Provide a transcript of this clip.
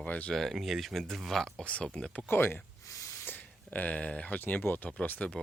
Że mieliśmy dwa osobne pokoje. Choć nie było to proste, bo